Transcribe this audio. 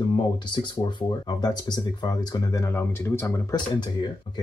The mode to 644 of that specific file, it's going to then allow me to do it. So I'm going to press enter here. Okay.